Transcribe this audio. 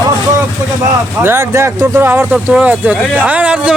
দেখ দেখ, তোর তোর আবার তোর তোর আর।